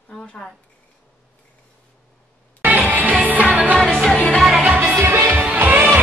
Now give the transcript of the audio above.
I want to try it. This time I'm gonna show you that I got the spirit.